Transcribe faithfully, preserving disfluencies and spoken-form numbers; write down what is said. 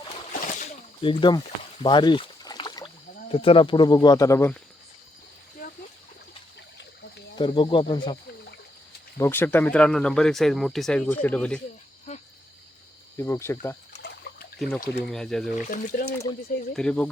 एकदम भारी. तर चला, पुढे बघू आता डबल. तर बघू आपण साप. बघू शकता मित्रांनो, नंबर एक साईज, मोठी साईज गोष्ट डबल आहे. ही बघू शकता. ती नको देऊ मी ह्याच्याजवळ. तर मित्रांनो, ही कोणती साईज आहे? तरी बघू.